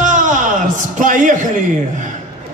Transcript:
Поехали!